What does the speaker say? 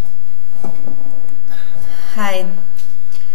Haj.